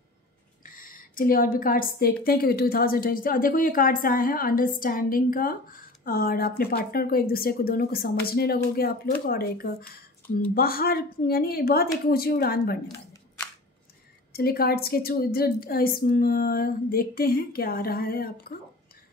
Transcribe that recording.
चलिए और भी कार्ड्स देखते हैं क्योंकि 2020, और देखो ये कार्ड्स आए हैं अंडरस्टैंडिंग का, और अपने पार्टनर को एक दूसरे को दोनों को समझने लगोगे आप लोग, और एक बाहर यानी बहुत एक ऊंची उड़ान भरने वाले। चलिए कार्ड्स के थ्रू इधर इस देखते हैं क्या आ रहा है आपका।